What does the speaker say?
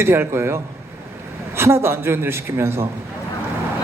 대할 거예요. 하나도 안 좋은 일 시키면서.